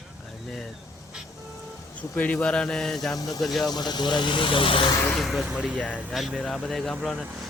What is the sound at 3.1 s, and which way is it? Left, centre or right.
Speech, left.